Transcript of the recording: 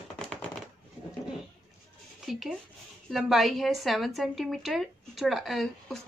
ठीक है। लंबाई है 7 सेंटीमीटर, चौड़ा उस।